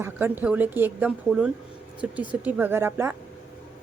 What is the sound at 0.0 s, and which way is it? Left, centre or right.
Speech, centre.